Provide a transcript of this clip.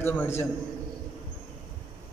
മേടിച്ചാണ്.